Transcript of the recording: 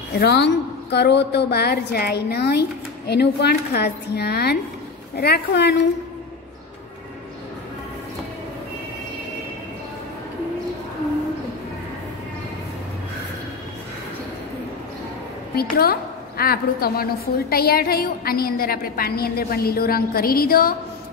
રંગ કરો તો બહાર જાય નહીં, એનું પણ ખાસ ધ્યાન રાખવાનું. મિત્રો, આ આપણું કમળનું ફૂલ તૈયાર થયું. આની અંદર આપણે પાનની અંદર પણ લીલો રંગ કરી દીધો.